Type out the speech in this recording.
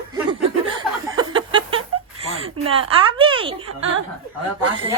ના, આ બે. હવે 5.